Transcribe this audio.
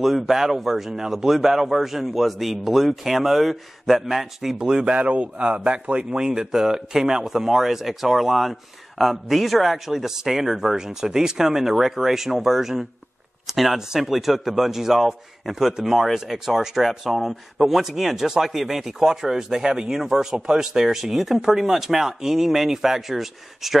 Blue Battle version. Now the Blue Battle version was the blue camo that matched the Blue Battle backplate and wing that came out with the Mares XR line. These are actually the standard version. So these come in the recreational version. And I just simply took the bungees off and put the Mares XR straps on them. But once again, just like the Avanti Quattros, they have a universal post there, so you can pretty much mount any manufacturer's strap.